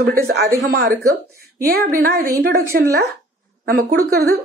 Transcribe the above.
Possibilities அதிகமா இருக்கு. ஏன் அப்படின்னா இது இன்ட்ரோடக்ஷன்ல நம்ம கொடுக்கறது.